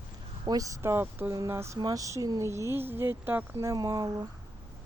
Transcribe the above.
Ось так тут у нас машини їздять так немало.